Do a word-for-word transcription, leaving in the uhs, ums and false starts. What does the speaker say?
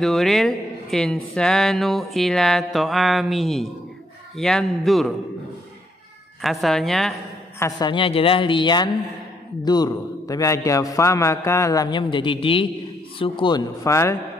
Insanu ila ta'amihi. Yandur. Asalnya asalnya adalah lian dur, tapi ada fa maka lamnya menjadi di sukun. Fal.